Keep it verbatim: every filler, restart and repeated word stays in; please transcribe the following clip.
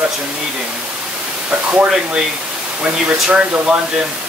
Such a meeting. Accordingly, when he returned to London,